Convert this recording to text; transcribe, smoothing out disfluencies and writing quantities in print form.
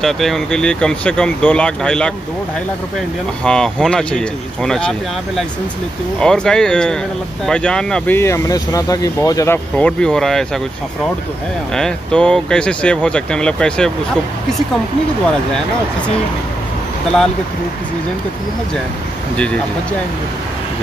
चाहते हैं उनके लिए कम से कम 2 लाख 2.5 लाख, 2-2.5 लाख रुपए इंडियन हाँ होना चाहिए, होना चाहिए। आप यहाँ पे लाइसेंस लेते हो और भाईजान अभी हमने सुना था कि बहुत ज़्यादा फ्रॉड भी हो रहा है, ऐसा कुछ? हाँ, फ्रॉड तो है यहाँ। है तो कैसे सेव हो सकते हैं, मतलब कैसे उसको? किसी कंपनी के द्वारा जाए ना, किसी दलाल के थ्रू, किसी एजेंट के थ्रू मत जाए। जी जी, आप बच जाएंगे।